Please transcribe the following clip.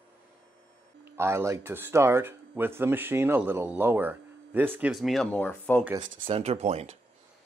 I like to start with the machine a little lower. This gives me a more focused center point.